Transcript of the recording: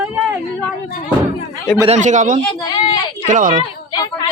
એક બદામ શેક આપો ને. કેટલા વાળો?